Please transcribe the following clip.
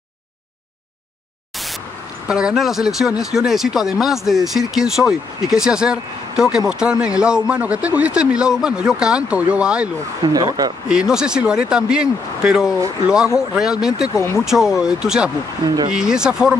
Para ganar las elecciones, yo necesito, además de decir quién soy y qué sé hacer, tengo que mostrarme en el lado humano que tengo. Y este es mi lado humano. Yo canto, yo bailo, ¿no? Claro. Y no sé si lo haré tan bien, pero lo hago realmente con mucho entusiasmo. Y esa forma